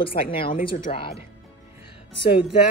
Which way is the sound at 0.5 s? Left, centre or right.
Left.